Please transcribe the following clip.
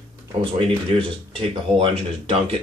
Almost what you need to do is just take the whole engine, just dunk it.